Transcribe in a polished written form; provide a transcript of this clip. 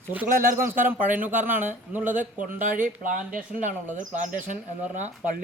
സുഹൃത്തുക്കളെ എല്ലാവർക്കും നമസ്കാരം. പഴയന്നൂക്കാരനാണ്. എന്നുള്ളത് കൊണ്ടാഴി പ്ലാന്റേഷനിലാണുള്ളത്. പ്ലാന്റേഷൻ എന്ന് പറഞ്ഞാൽ പള്ളി.